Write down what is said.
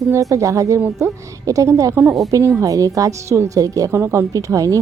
সুন্দর একটা জাহাজের মতো। এটা কিন্তু এখনও ওপেনিং হয়নি, কাজ চলছে আর কি, এখনও কমপ্লিট হয়নি।